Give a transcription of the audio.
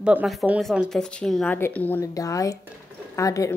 But my phone was on 15 and I didn't want to die. I didn't.